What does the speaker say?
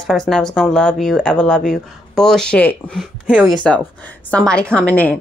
Person that was going to love you, ever love you. Bullshit. Heal yourself. Somebody coming in.